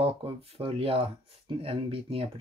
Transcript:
Och följa en bit ner på.